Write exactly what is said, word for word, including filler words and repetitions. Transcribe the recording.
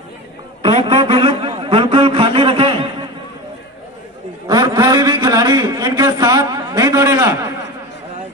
Track को बिल्कुल खाली रखें और कोई भी खिलाड़ी इनके साथ नहीं दौड़ेगा।